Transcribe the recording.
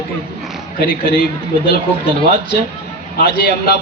ખરી ખરી બદલ ખૂબ ધન્યવાદ છે. આજે એમના.